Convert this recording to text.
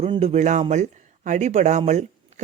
உருண்டு விழாமல் அடிபடாமல்.